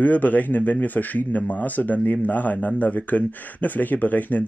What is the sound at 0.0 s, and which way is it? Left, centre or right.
Speech, left.